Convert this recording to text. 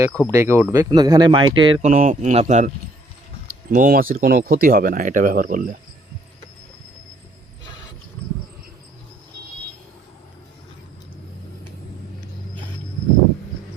খুব ডেকে উঠবে, কিন্তু এখানে মাইটের কোনো আপনার মৌমাছির কোনো ক্ষতি হবে না এটা ব্যবহার করলে।